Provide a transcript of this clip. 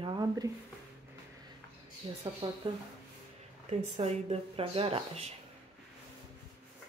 Abre. E essa porta tem saída pra garagem.